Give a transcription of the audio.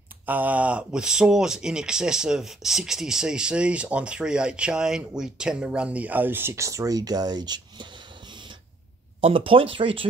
With saws in excess of 60 cc's on 3/8 chain, we tend to run the 063 gauge. On the 0.32